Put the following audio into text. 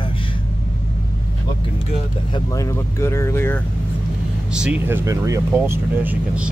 Looking good. That headliner looked good earlier. Seat has been reupholstered, as you can see.